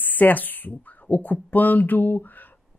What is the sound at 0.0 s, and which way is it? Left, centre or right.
Speech, left.